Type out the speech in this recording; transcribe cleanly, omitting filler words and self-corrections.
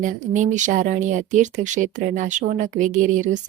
નૈમિષારણ્ય તીર્થક્ષેત્રના શૌનક વગેરે ઋષિ.